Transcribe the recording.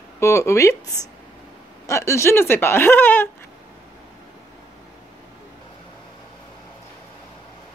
Ou 8? Je ne sais pas.